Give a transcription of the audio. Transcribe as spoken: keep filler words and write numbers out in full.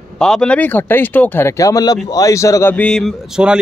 आपने भी इकट्ठा ही स्टॉक ठहरा क्या, मतलब आईसर का भी, सोनाली।